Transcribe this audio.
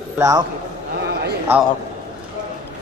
आओ आओ आओ।